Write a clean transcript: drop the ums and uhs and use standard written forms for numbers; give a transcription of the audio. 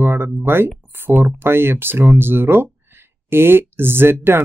Divided by 4 pi epsilon 0 AZ ആണ്.